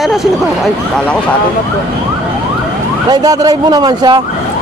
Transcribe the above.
Ano, sino to? Ay, kala ko sa atin. Naidadrive mo naman siya.